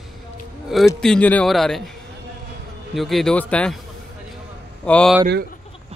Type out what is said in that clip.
तीन जने और आ रहे हैं जो कि दोस्त हैं। और।